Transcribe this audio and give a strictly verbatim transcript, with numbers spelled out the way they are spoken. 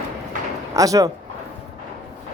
আসো।